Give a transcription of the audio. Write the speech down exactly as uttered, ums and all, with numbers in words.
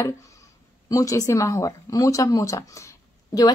Muchísimas horas, muchas, muchas. Yo voy